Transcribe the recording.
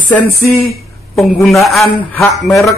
Lisensi penggunaan hak merek.